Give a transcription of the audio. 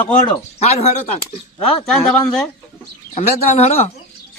કોડો. હારું, હેડો તાન. હા, ચાલ જવાનું છે. અમે તાન હેડો.